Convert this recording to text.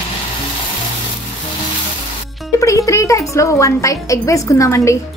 ఇప్పుడు ఈ 3 టైప్స్ లో 1 టైప్ ఎగ్ వేసుకుందామండి.